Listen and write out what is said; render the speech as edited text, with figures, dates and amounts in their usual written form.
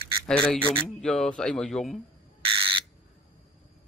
ហើយរៃយំយកស្អីមកយំ?